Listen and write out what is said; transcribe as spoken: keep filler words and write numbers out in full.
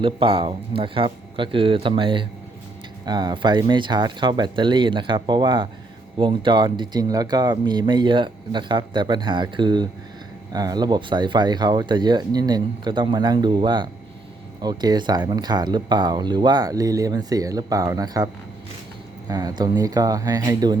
หรือเปล่านะครับ ก็คือทำไม ไฟไม่ชาร์จเข้าแบตเตอรี่นะครับ เพราะว่าวงจรจริงๆแล้วก็มีไม่เยอะนะครับ แต่ปัญหาคือ อระบบสายไฟเขาจะเยอะนิดนึง ก็ต้องมานั่งดูว่า โอเคสายมันขาดหรือเปล่า หรือว่ารีเลย์มันเสียหรือเปล่านะครับ ตรงนี้ก็ให้ให้ดู